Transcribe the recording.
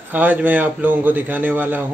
आज मैं आप लोगों को दिखाने वाला हूँ।